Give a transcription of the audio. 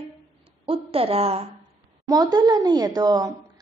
ಉತ್ತರ: ಮೊದಲನೆಯದು.